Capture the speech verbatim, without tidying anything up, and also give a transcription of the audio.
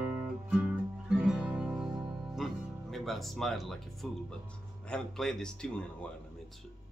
Hmm, maybe I smiled like a fool, but I haven't played this tune in a while and it's